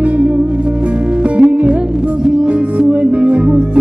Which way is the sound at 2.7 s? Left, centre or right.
Right.